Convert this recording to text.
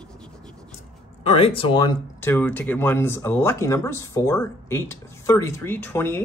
All right, so on to ticket one's lucky numbers, 4, 8, 33, 28,